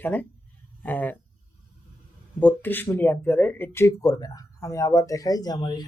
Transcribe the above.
এখানে 32 মিলি অ্যাম্পিয়ারে ট্রিপ করবে না। আমি আবার দেখাই যে আমার এখানে।